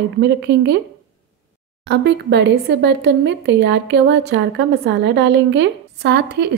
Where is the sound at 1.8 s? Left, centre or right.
Right.